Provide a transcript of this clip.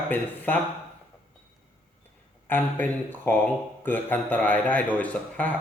เป็นทรัพย์ อันเป็นของเกิดอันตรายได้โดยสภาพ